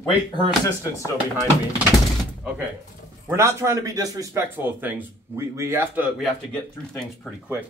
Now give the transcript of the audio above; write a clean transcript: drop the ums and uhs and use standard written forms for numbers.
Wait, her assistant's still behind me. Okay. We're not trying to be disrespectful of things. We have to get through things pretty quick.